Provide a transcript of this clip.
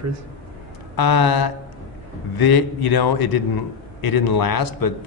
You know, it didn't last, but